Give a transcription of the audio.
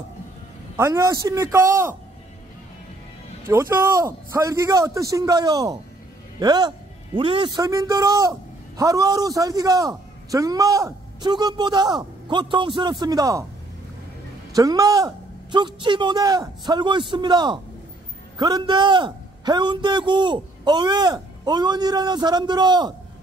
안녕하십니까? 요즘 살기가 어떠신가요? 예? 우리 서민들은 하루하루 살기가 정말 죽음보다 고통스럽습니다. 정말 죽지 못해 살고 있습니다. 그런데 해운대구 의회 의원이라는 사람들은